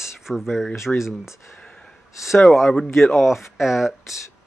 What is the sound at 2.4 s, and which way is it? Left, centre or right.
Speech, centre.